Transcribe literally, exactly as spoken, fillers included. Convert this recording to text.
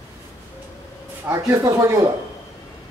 Aquí está su ayuda.